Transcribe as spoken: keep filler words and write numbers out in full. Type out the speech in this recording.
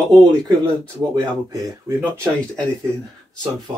All equivalent to what we have up here. We've not changed anything so far.